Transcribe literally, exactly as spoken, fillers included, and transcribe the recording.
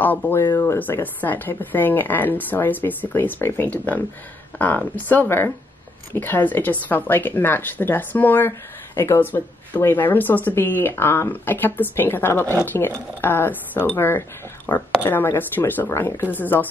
All blue. It was like a set type of thing, and so I just basically spray painted them um, silver because it just felt like it matched the desk more. It goes with the way my room's supposed to be. Um, I kept this pink. I thought about painting it uh, silver, or but I'm like, that's too much silver on here because this is also